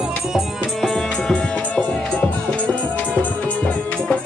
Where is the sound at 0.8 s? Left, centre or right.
Centre.